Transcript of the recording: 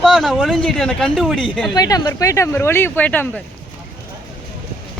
நான் ஒளிஞ்சிட்டு என்னை கண்டுபிடி. போயிட்டான் பாரு, போயிட்டான் பாரு, ஒளிய போயிட்டான் பாரு.